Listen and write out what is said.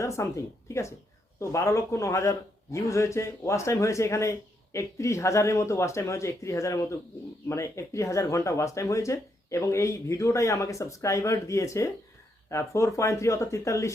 Something, ঠিক আছে। তো 12,09,000 ভিউজ হয়েছে, ওয়াচ টাইম হয়েছে এখানে 31,000-এর মতো ওয়াচ টাইম হয়েছে, 31,000-এর মতো, মানে 31,000 ঘন্টা ওয়াচ টাইম হয়েছে। এবং এই ভিডিওটাই আমাকে সাবস্ক্রাইবার দিয়েছে 4.3, অর্থাৎ 43।